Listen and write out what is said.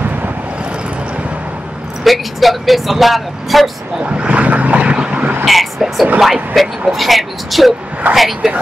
He's going to miss a lot of personal aspects of life that he would have his children had he been.